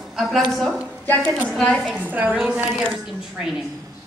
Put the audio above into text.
Aplauso, ya que nos trae extraordinarias in training.